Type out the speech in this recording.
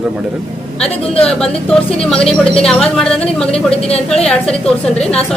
ಮಾಡ್ಯಾರ? ಅದೇ ಗುಂದು ಬಂದಿಗೆ ತೋರಿಸಿ, ನಿಮ್ಮ ಮಗನಿಗೆ ಹೊಡಿತೀನಿ, ಅವಾಜ್ ಮಾಡ್ದಂದ್ರೆ ನಿನ್ ಮಗನಿಗೆ ಹೊಡಿತೀನಿ ಅಂತ ಹೇಳಿ ಎರಡ್ ಸರಿ ತೋರ್ಸನ್ರಿ. ನಾ.